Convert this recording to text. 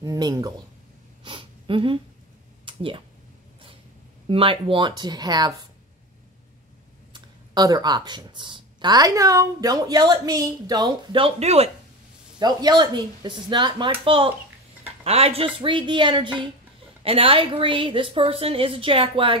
Mingle. Yeah. Might want to have other options. I know. Don't yell at me. Don't do it. Don't yell at me. This is not my fault. I just read the energy. And I agree, this person is a jackwagon.